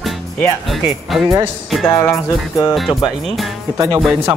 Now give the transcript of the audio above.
Ya, oke. Oke guys, kita langsung ke coba ini. Kita nyobain.